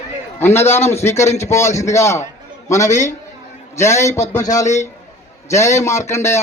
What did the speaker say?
అన్నదానం స్వీకరించిపోవాల్సిందిగా మనవి. జై పద్మశాలి, జై మార్కండేయ.